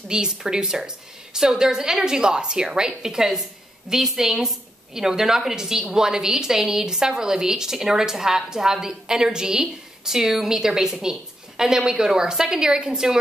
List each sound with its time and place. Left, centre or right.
0.1 s a woman's voice: centre